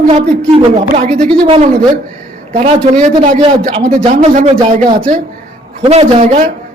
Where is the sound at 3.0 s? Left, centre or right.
Right.